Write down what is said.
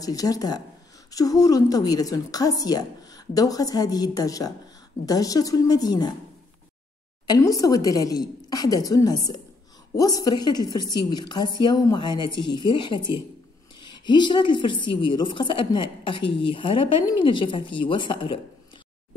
الجرداء. شهور طويلة قاسية دوخت هذه الضجة، ضجة المدينة. المستوى الدلالي، أحداث النص، وصف رحلة الفرسيوي القاسية ومعاناته في رحلته، هجرة الفرسيوي رفقة أبناء أخيه هربا من الجفاف والثأر.